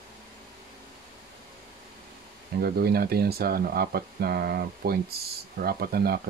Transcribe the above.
Ang gagawin natin yan sa apat na points or apat na knuckle.